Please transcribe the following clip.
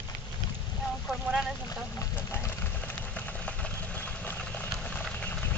Ja, un kormoranen som tar smakar.